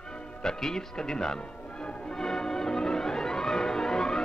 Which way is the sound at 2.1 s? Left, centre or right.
Centre.